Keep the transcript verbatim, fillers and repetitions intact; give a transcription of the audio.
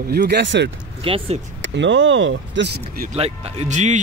You guess it. Guess it. No, just like G.